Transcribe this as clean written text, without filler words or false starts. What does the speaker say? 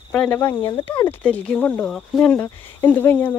അപ്പോൾ അതിന്റെ ഭംഗി. എന്നിട്ട് അടുത്തേക്കും കൊണ്ടുപോകാം. കണ്ടോ എന്ത് ഭംഗിയാന്ന്.